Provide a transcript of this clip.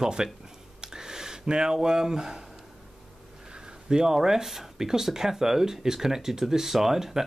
Off it. Now, the RF, because the cathode is connected to this side, that